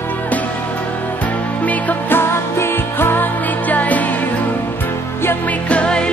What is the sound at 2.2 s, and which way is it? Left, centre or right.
Music, left.